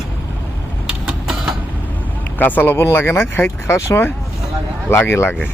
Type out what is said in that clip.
কাঁচা লবণ লাগে না খাওয়ার সময়? লাগে লাগে।